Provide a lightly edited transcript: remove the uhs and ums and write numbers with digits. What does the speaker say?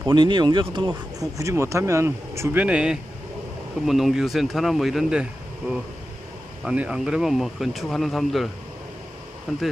본인이 용접 같은 거 굳이 못하면 주변에 그 뭐 농기구센터나 뭐 이런데 아니 안 그러면 뭐 건축하는 사람들한테.